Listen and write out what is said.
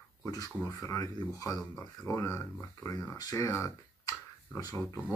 Coches como el Ferrari que he dibujado en Barcelona, en Martorell en la SEAT, en el Salón.